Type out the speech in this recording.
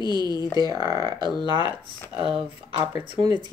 There are a lot of opportunities.